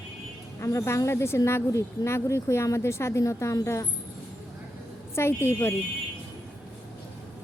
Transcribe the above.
আমরা বাংলাদেশের নাগরিক, নাগরিক হয়ে আমাদের স্বাধীনতা আমরা চাইতেই পারি।